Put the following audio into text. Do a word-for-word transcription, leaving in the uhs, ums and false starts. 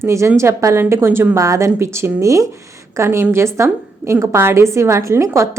నిజం చెప్పాలంటే కొంచెం బాధ అనిపించింది, కానీ ఏం చేస్తాం, ఇంకా పాడేసి వాటిని కొత్త.